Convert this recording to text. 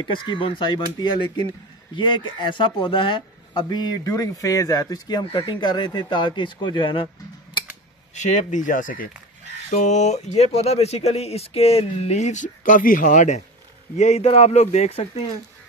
की बोनसाई बनती है, लेकिन ये एक ऐसा पौधा है अभी ड्यूरिंग फेज है, तो इसकी हम कटिंग कर रहे थे ताकि इसको जो है ना शेप दी जा सके। तो ये पौधा बेसिकली इसके लीव्स काफ़ी हार्ड हैं, ये इधर आप लोग देख सकते हैं।